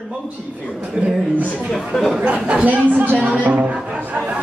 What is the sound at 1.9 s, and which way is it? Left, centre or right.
Speech, centre.